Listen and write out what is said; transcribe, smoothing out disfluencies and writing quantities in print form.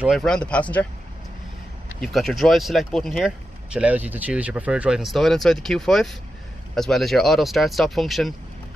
Driver and the passenger. You've got your drive select button here, which allows you to choose your preferred driving style inside the Q5, as well as your auto start stop function.